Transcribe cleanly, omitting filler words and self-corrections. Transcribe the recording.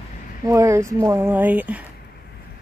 Where's more light?